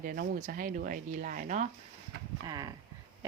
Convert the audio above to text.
เดี๋ยวน้องหมูจะให้ดู ID Line เนาะ